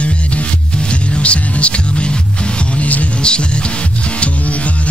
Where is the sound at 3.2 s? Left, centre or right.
Left.